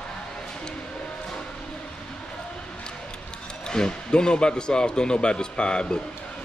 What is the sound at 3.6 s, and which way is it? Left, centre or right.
Speech, centre.